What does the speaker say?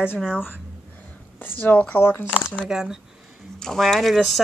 Now. This is all color consistent again. I added a